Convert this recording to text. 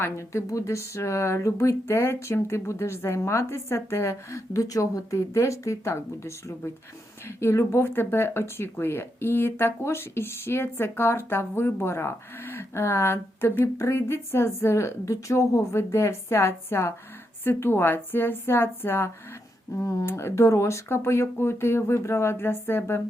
Ти будеш любити те, чим ти будеш займатися, те, до чого ти йдеш, ти і так будеш любити. І любов тебе очікує. І також іще це карта вибора. Тобі прийдеться, до чого веде вся ця ситуація, вся ця дорожка, по якою ти вибрала для себе.